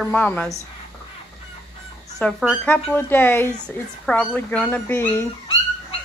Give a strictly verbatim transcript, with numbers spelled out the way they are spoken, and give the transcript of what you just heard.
Mamas. So for a couple of days, it's probably gonna be.